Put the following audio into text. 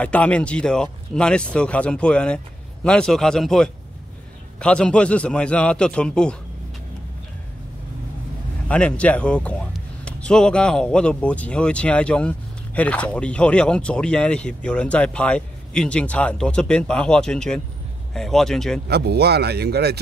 大面积的哦，那你烧尻川皮按呢？那你烧尻川皮，尻川皮是什么？你知道吗？叫臀部。按呢毋才会好看。所以我感觉吼，我都无钱好去请彼种彼个助理。吼，你若讲助理按呢翕，有人在拍，运镜差很多。这边把它画圈圈，哎，画圈圈。啊，无我若用个来。